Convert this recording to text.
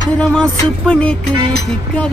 रवां सुपने करें दी।